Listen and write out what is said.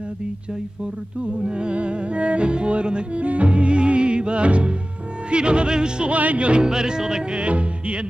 Dicha y fortuna le fueron esquivas, girones de ensueño disperso dejé y en